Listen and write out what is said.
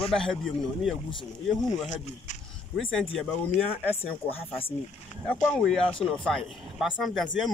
Bɛba ha biom no ne yɛgu so no, yɛhu no wɔ ha biom. Recently Bawumia ɛsen kɔ ha Fasini. Ɛkwan wei ara so na ɔfae, but sometimes yɛ.